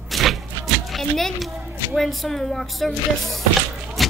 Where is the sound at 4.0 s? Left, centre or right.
Centre.